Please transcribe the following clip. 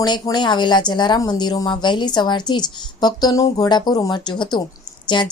ખૂણે ખૂણે આવેલા જલારામ મંદિરોમાં વહેલી સવારથી જ ભક્તોનું ઘોડાપૂર ઉમટ્યું હતું. જ્યાં.